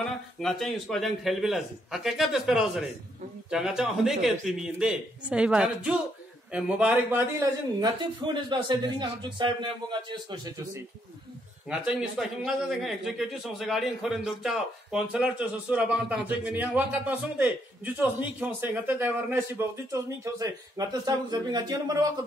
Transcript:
ང་ཅང་ཡིན་སྐོར་ཅང་ཁེལ་བི་ལ་ཟི། ཧ་ཀི་ཀད་སྤེ་ར་ཟེར་རེ། ཅང་ང་ཅང་ཧོ་དེ་ཀེ་པི་མི་ཡིན་དེ། सही बात। ཅང་ཇུ་མུ་བ་རག་བ་དི་ལ་ཟི་ང་ཏི་ཕུ་ནིས་བ་སེ་དེ་རིང་ཧམ་ཅུག་སཱ་ཧིབ་ནེ་བོ་ང་ཅང་སྐོར་ཤེ་ཅོ་སི། ང་ཅང་ཉིས་ཀ་ཁྱིམ་ང་ཟ་ང་ཨེག་ཛི་ཀིའུ་ཊིབ་སོང་སེ་ག་རི་ཁོ་རེ་འདུག་ཅའོ་ཀོན་སི་ལར་ཅོ་སེ་སུ་ར་བང་ཏང་ཅིག་མིན་ཡང་བ་ཀ་ཏ་སོང་སྟེ་ཇུ་ཅོས་མི་ཁྱོང་སེ་ང་ཏི་ཨ་ཝེར་ནེས་ཤི་བོག་ཇུ་ཅོས་མི་ཁྱོང་སེ་ང་ཏི་ས་བུག་ཟེར་བི་ང་ཅང་མ་ན་བ་ཀ།